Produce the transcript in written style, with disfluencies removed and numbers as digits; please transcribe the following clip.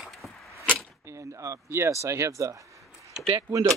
And yes, I have the back window.